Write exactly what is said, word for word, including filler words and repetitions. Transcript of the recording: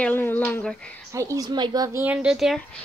No longer. I use my body under there.